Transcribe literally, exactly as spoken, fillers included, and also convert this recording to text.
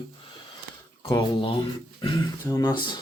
Коло. Це у нас.